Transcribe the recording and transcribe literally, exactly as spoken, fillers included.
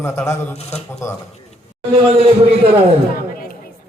నా తడాక చూపిస్తాను, పోతుంది. మంది లేపురు ఈత రాదని.